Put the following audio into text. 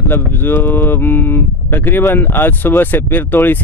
मतलब जो तकरीबन आज सुबह से फिर थोड़ी।